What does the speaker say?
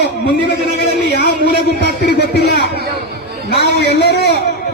ಮುಂದಿನ ದಿನಗಳಲ್ಲಿ ಯಾವ ಮೂಲೆ ಗುಂಪಾಗ್ತೀರಿ ಗೊತ್ತಿಲ್ಲ. ನಾವು ಎಲ್ಲರೂ.